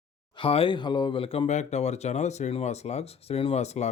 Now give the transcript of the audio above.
Hi, hello, welcome back to our channel Srinivas vlogs. Srinivas.